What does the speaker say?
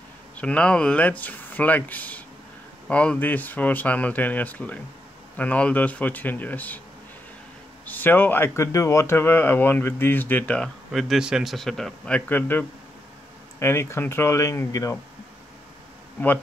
So now let's flex all these four simultaneously and all those four changes. So I could do whatever I want with these data, with this sensor setup. I could do any controlling, what